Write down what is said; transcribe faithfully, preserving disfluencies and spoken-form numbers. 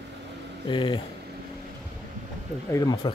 Eh, aire más fresco.